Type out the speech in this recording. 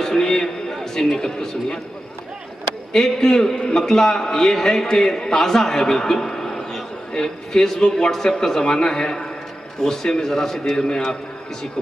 सुनिए, हसीन निकत को सुनिए। एक मतला ये है कि ताज़ा है बिल्कुल, फेसबुक व्हाट्सएप का ज़माना है, तो उससे में ज़रा सी देर में आप किसी को।